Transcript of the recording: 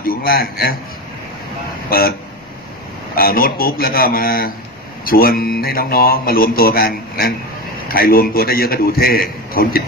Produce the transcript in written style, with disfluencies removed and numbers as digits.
อยู่ข้างล่างนะ เปิด โน้ตบุ๊กแล้วก็มา ชวนให้น้องๆมารวมตัวกันนะใครรวมตัวได้เยอะก็ดูเท่เขาจิต